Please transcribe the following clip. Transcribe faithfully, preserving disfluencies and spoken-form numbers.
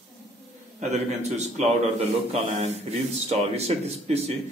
Either you can choose cloud or the local and reinstall, reset this P C.